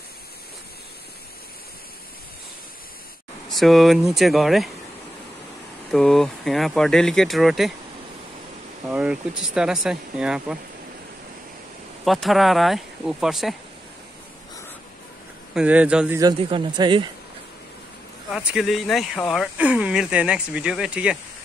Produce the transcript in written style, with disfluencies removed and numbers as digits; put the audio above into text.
सो नीचे घर है, तो यहाँ पर डेलिकेट रोड है और कुछ इस तरह से यहाँ पर पत्थर आ रहा है ऊपर से। मुझे जल्दी जल्दी करना चाहिए। आज के लिए नहीं, और मिलते हैं नेक्स्ट वीडियो पे, ठीक है।